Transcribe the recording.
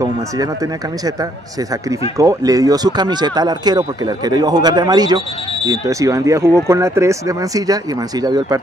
Como Mancilla no tenía camiseta, se sacrificó, le dio su camiseta al arquero, porque el arquero iba a jugar de amarillo, y entonces Iván Díaz jugó con la 3 de Mancilla, y Mancilla vio el partido.